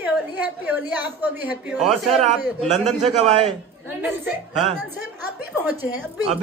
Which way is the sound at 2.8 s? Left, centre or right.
Right.